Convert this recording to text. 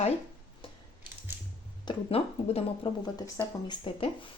Трудно, будемо пробувати все помістити.